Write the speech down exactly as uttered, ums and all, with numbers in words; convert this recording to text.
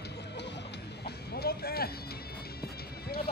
戻って。